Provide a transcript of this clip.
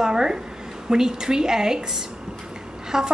Flour. We need 3 eggs, half a